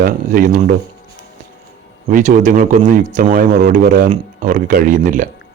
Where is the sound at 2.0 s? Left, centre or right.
Right.